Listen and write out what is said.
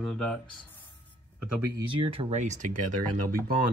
The ducks, but they'll be easier to raise together and they'll be bonded.